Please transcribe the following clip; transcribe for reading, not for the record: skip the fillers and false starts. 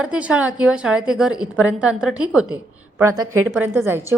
घर ते शाळा किंवा शाळा ते घर इथपर्यंत अंतर ठीक होते, पण आता खेडपर्यंत जायचे.